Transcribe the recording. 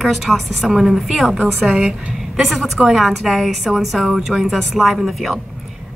Tosses someone in the field, they'll say, this is what's going on today, so-and-so joins us live in the field.